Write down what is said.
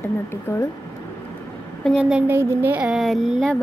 പെട്ടെന്ന് ഒട്ടിക്കോളും. അപ്പം ഞാൻ തന്നെ ഇതിന്റെ എല്ലാ